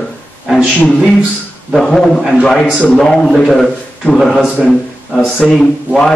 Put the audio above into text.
And she leaves the home and writes a long letter to her husband saying why.